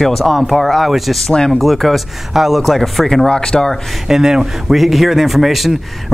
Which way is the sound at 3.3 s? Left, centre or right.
Centre.